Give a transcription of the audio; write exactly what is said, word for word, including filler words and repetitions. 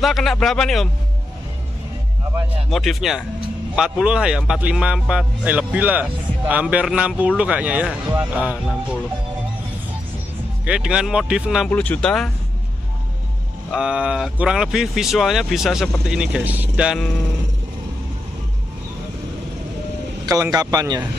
Kita kena berapa nih Om? Apanya? Modifnya empat puluh lah ya, empat puluh lima, empat, eh lebih lah. Hampir enam puluh kayaknya ya. Ah, enam puluh. Oke, dengan modif enam puluh juta, uh, kurang lebih visualnya bisa seperti ini guys. Dan kelengkapannya.